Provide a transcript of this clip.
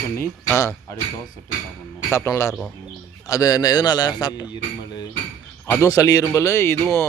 பண்ணி அப்படியே தோசை சுட்டு சாப்பிடணும். சாப்பிட்டா நல்லா இருக்கும். அது என்ன, எதனால சாப்பிட்டா? இருமல். அதுவும் சளி இருமல், இதுவும்.